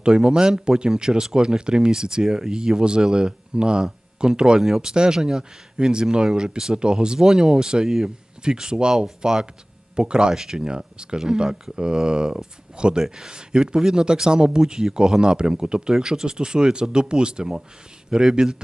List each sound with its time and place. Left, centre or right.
0.0 s speech: centre